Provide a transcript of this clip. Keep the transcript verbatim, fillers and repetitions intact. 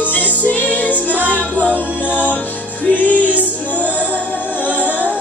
This is my grown-up Christmas.